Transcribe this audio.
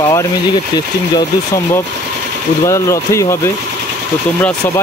পাওয়ার মিউজিকের টেস্টিং যতদূর সম্ভব উদবাদল রথেই হবে। তো তোমরা সবাই।